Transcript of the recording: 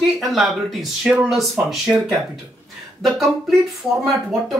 And liabilities, shareholders fund, share capital. The complete format, whatever.